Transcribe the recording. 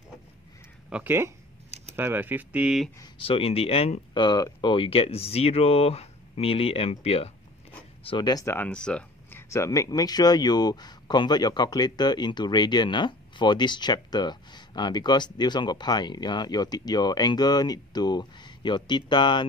Okay, 5 by 50. So in the end, you get 0 milliampere. So that's the answer. So make sure you convert your calculator into radian for this chapter, because this one got pi. Your angle need to, your theta.